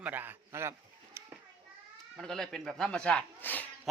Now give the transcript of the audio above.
รมดานะครับ มันก็เลยเป็นแบบธรรมชาติ